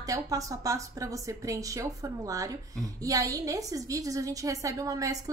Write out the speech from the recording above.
Até o passo a passo para você preencher o formulário. E aí, nesses vídeos, a gente recebe uma mescla.